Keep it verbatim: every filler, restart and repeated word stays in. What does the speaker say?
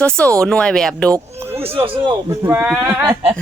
โซ่ๆหน่วยแบบดก อุ้ยโซ่ๆคุณว่า